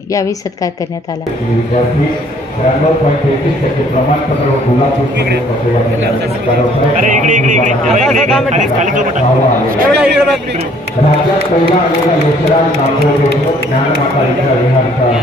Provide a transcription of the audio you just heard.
यावेळी सत्कार करण्यात आला. विद्यार्थी 93.33% प्रमाणपत्र व गुलाब पुष्प. राज्यात पहिला आलेला यशराज नामदेव देशमुख, ज्ञानमाता विद्या विहारचा.